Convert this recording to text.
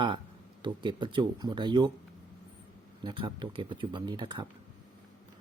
ตัวเก็บประจุหมดอายุ นะครับ ตัวเก็บประจุแบบนี้นะครับ